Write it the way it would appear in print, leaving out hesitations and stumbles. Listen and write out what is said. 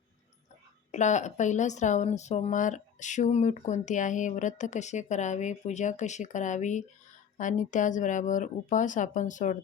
पहिला श्रावण सोमवार शिवमूठ कोणती आहे, व्रत कसे करावे, पूजा कशी करावी आणि त्याचबरोबर उपवास आपण सोड.